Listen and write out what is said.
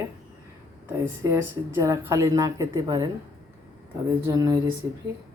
তাই chia seed যারা খালি না খেতে পারেন তাদের জন্য এই রেসিপি।